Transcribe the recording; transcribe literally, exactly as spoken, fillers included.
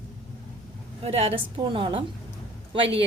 ഒരു അര സ്പൂണോളം വലിയ.